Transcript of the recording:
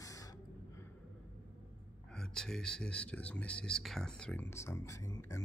Her two sisters, Mrs. Catherine something and